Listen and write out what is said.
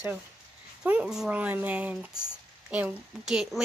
So don't run and get.